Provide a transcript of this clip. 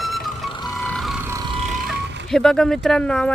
हे बघा मित्रांनो, आम्हाला.